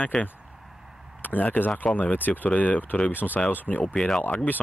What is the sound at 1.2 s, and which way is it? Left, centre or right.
Speech, left.